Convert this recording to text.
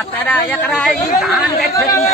एकरा ई धान के खेती।